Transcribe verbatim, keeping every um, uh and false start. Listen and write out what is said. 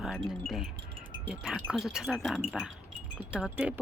봤는데 얘 다 커서 쳐다도 안 봐. 그따가 떼.